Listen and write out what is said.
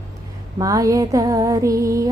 మాయదారి.